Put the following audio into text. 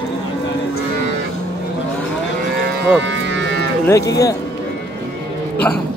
Xo'p. Lekin.